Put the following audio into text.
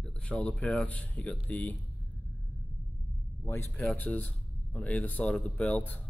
You got the shoulder pouch, you got the waist pouches on either side of the belt.